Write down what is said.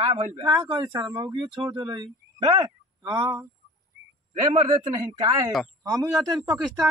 का भइल बा? का करी सर, मौगी छोड़ देलई। बे। हाँ। रे मर देत नहीं का है? हमू जाते हैं पाकिस्तान।